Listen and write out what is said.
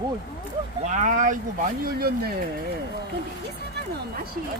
와, 이거 많이 열렸네. 근데 이 사과는 맛이.